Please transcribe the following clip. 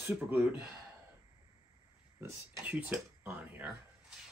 Super glued this Q-tip on here.